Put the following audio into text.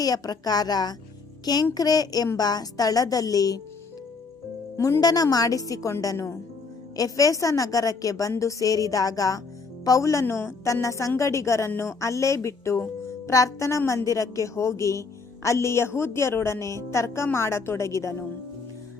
ಪ್ರಕಾರ ಕೆಂಖ್ರೆ ಎಂಬ ಸ್ಥಳದಲ್ಲಿ ಮುಂಡನ ಮಾಡಿಸಿಕೊಂಡನು. ಎಫೆಸ ನಗರಕ್ಕೆ ಬಂದು ಸೇರಿದಾಗ ಪೌಲನು ತನ್ನ ಸಂಗಡಿಗರನ್ನು ಅಲ್ಲೇ ಬಿಟ್ಟು ಪ್ರಾರ್ಥನಾ ಮಂದಿರಕ್ಕೆ ಹೋಗಿ ಅಲ್ಲಿ ಯೆಹೂದ್ಯರೊಡನೆ ತರ್ಕಮಾಡತೊಡಗಿದನು.